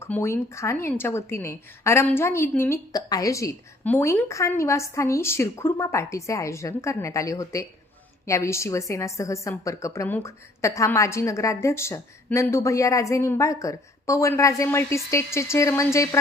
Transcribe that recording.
मोईन खान यांच्या वतीने रमजान ईद निमित्त आयोजित मोईन खान निवासस्थानी शिरखुर्मा पार्टीचे आयोजन करण्यात आले होते. यावेळी शिवसेना सहसंपर्क प्रमुख तथा माजी नगराध्यक्ष नंदुभैया राजे निंबाळकर, पवन राजे मल्टीस्टेटचे चेअरमन.